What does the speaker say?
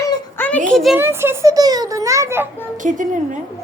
Anne, kedinin sesi duyuldu. Nerede? Kedinin mi?